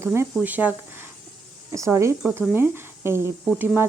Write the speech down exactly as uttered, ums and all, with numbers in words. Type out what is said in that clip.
প্রথমে পুঁই শাক, সরি, প্রথমে এই পুঁটি মাছ।